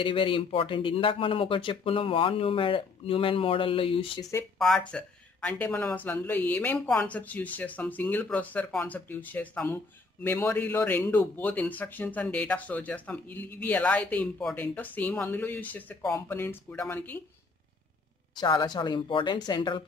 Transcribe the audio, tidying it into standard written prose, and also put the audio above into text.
Very very important. ఇందాక మనం ఒకటి చెప్పుకున్నాం, వాన్ న్యూమాన్ మోడల్లో యూజ్ చేసే పార్ట్స్ అంటే మనం అసలు అందులో ఏమేం కాన్సెప్ట్స్ యూజ్ చేస్తాం. Single processor concept use చేస్తాము, మెమొరీలో రెండు both instructions and data store చేస్తాం. ఇవి ఎలా అయితే ఇంపార్టెంటో సేమ్ అందులో యూజ్ చేసే కాంపోనెంట్స్ కూడా మనకి చాలా చాలా ఇంపార్టెంట్. సెంట్రల్.